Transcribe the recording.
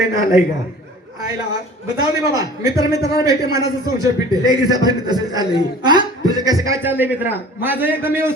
आलाय का? आयला जाऊ दे बाबा, मित्र मित्राला भेटे, मनाचा संशय फिटे. लय दिवसापासून तसं चाललंय. हा. तुझं कसं काय चाललंय मित्रा? माझं एकदम.